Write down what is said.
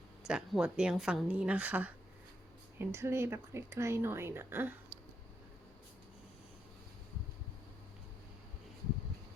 จากหัวเตียงฝั่งนี้นะคะ เห็นทะเลแบบไกลๆหน่อยนะ